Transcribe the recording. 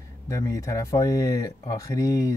دمی طرفای آخری.